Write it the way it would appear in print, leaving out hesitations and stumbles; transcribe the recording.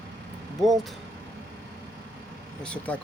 Болт. Ось отак.